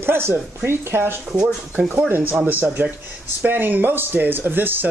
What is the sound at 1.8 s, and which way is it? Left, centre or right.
Speech, right.